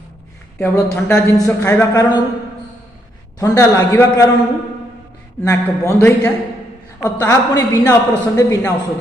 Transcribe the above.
କେବଳ ଥଣ୍ଡା ଜିନିଷ ଖାଇବା କାରଣରୁ, ଥଣ୍ଡା ଲାଗିବା କାରଣରୁ ନାକ ବନ୍ଦ ହୋଇଥାଏ, ଆଉ ତାହା ପୁଣି ବିନା ଅପରେସନରେ, ବିନା ଔଷଧ।